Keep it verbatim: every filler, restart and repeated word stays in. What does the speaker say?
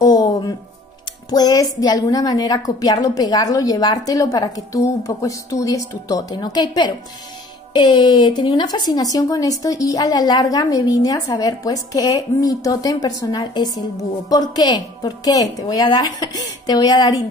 O puedes de alguna manera copiarlo, pegarlo, llevártelo para que tú un poco estudies tu tótem, ¿ok? Pero eh, tenía una fascinación con esto y a la larga me vine a saber pues que mi tótem personal es el búho. ¿Por qué? ¿Por qué? Te voy a dar, te voy a dar.